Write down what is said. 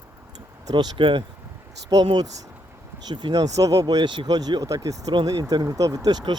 Troszkę wspomóc, czy finansowo, bo jeśli chodzi o takie strony internetowe, też